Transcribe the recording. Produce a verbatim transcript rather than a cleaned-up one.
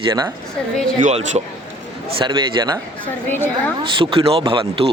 జన, you also, survey జన survey జన సుఖినో భవంతు.